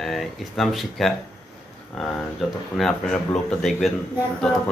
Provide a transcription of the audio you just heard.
ইসলাম শিক্ষা। যতক্ষণে আপনারা ব্লগটা দেখবেন ততক্ষণ।